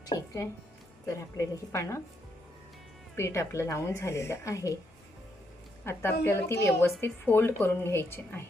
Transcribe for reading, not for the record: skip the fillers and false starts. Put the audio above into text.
ठीक आहे, तर आपल्याला ही पानं पीठ आपलं लावून झालेलं आहे. आता आपल्याला ती व्यवस्थित फोल्ड करून घ्यायची आहे.